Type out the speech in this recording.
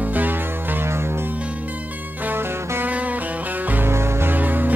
(no speech)